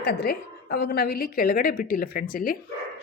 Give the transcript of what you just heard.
ಯಾಕಂದರೆ ಅವಾಗ ನಾವಿಲ್ಲಿ ಕೆಳಗಡೆ ಬಿಟ್ಟಿಲ್ಲ ಫ್ರೆಂಡ್ಸ್ ಇಲ್ಲಿ.